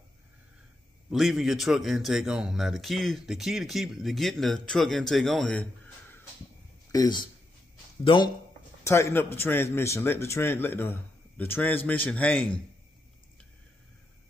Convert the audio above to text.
Leaving your truck intake on. Now the key to getting the truck intake on here is don't tighten up the transmission. Let the transmission hang.